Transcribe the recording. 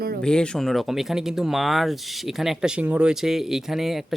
বেশ অন্যরকম। এখানে কিন্তু মার এখানে একটা সিংহ রয়েছে, এইখানে একটা।